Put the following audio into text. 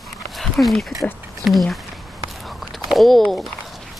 Let me put the thingy on. Oh, it's cold.